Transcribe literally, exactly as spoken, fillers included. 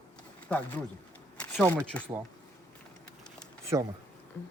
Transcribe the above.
Так, друзі, сьоме число. Сьоме.